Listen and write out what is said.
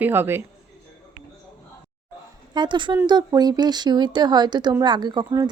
হবে। এত সুন্দর পরিবেশ সিউড়িতে হয়তো তোমরা আগে কখনো।